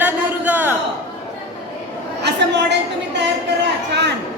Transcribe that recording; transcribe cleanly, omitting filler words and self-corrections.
दुर्ग. असं मॉडेल तुम्ही तयार करा छान.